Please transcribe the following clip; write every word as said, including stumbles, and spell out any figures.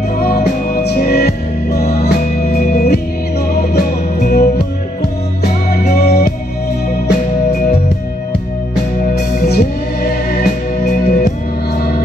어젯밤 우린 어떤 꿈을 꿨나요? 그제.